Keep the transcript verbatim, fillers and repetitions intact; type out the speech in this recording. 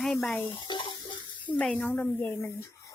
ให้ใบ ให้ใบน้องลำไยมัน